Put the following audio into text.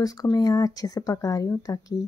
इसको मैं यहाँ अच्छे से पका रही हूँ ताकि।